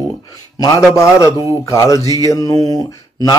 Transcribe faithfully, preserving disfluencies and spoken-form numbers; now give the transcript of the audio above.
ಮಾಡಬಾರದು ಕಾಳಜಿಯನ್ನು.